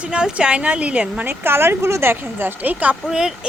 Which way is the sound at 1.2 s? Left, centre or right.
Right.